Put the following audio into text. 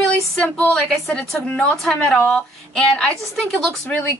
Really simple. Like I said, it took no time at all, and I just think it looks really